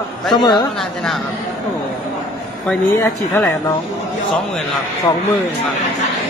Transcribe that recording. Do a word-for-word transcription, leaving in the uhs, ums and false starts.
เสมอ น่าชนะครับ โอ้ไฟต์นี้อาชีพเท่าไหร่ครับน้อง สองหมื่นครับ สองหมื่น